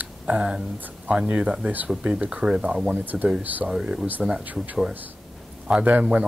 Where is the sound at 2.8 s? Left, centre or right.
Right.